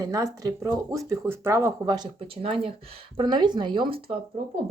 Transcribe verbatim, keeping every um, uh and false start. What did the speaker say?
Настрій, про успіх у справах, у ваших починаннях, про нові знайомства, про побачення.